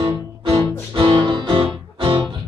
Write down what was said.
(no speech)